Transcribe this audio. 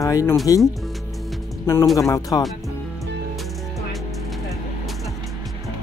ហើយនំហ៊ីងនិងនំកម្ៅថត។